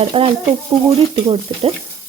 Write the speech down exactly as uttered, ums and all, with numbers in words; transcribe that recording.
ഒരല്പം ഉപ്പ് കൂടി ഇട്ട് കൊടുത്തിട്ട്.